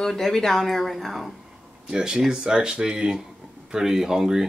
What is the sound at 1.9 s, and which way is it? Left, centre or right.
Speech, centre.